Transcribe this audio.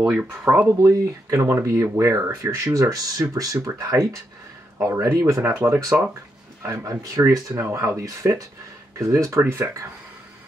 Well, you're probably going to want to be aware if your shoes are super, super tight already with an athletic sock. I'm curious to know how these fit because it is pretty thick.